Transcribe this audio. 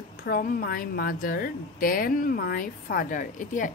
From my mother than my father. এতিয়া।